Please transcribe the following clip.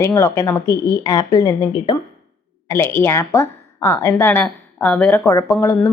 കാര്യങ്ങളൊക്കെ നമുക്ക് ഈ ആപ്പിൽ നിന്നും കിട്ടും, അല്ലേ? ഈ ആപ്പ് എന്താണ്, വേറെ കുഴപ്പങ്ങളൊന്നും.